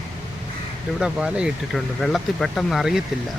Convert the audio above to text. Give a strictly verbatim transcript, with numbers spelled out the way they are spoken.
ഇവിടെ വല ഇട്ടിട്ടുണ്ട്. വെള്ളത്തിൽ പെട്ടെന്ന് അറിയത്തില്ല.